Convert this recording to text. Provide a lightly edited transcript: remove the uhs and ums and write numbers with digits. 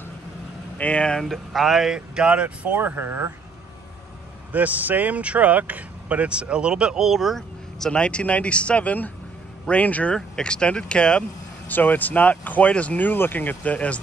And I got it for her. This same truck, but it's a little bit older. It's a 1997 Ranger extended cab. So it's not quite as new looking as